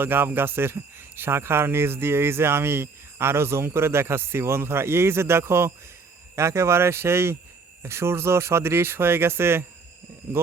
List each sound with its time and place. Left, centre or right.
0.0 s speech: right